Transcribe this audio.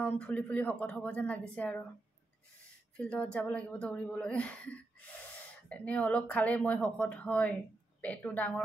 ফুলি ফুলি শকত হ'ব যেন লাগিছে আৰু। ফিল্ডত যাব লাগিব দৌৰিবলৈ। এনেই অলপ খালেই মই শকত হয়, পেটো ডাঙৰ।